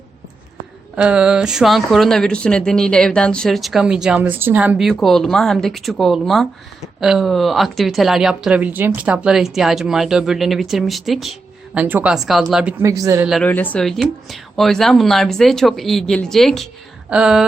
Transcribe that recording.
Şu an koronavirüsü nedeniyle evden dışarı çıkamayacağımız için hem büyük oğluma hem de küçük oğluma aktiviteler yaptırabileceğim kitaplara ihtiyacım vardı. Öbürlerini bitirmiştik. Hani çok az kaldılar, bitmek üzereler öyle söyleyeyim. O yüzden bunlar bize çok iyi gelecek.